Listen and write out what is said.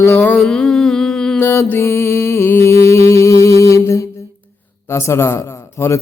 নাদীদ। তাছাড়া থরে।